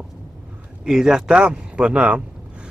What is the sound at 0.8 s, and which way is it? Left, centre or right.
Speech, centre.